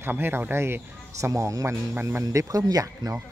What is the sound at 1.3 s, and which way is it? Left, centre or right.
Speech, right.